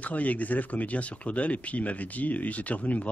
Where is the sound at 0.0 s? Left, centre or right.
Left.